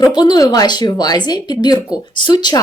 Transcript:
Пропоную вашій увазі підбірку сучасних.